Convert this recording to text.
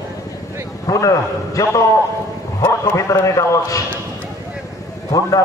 ᱯᱩᱱ ᱡᱚᱛᱚ ᱦᱚᱲ ᱠᱚ ᱵᱷᱤᱛᱨᱤ ᱨᱮ ᱜᱟᱞᱚᱪ ᱠᱩᱱᱰᱟ।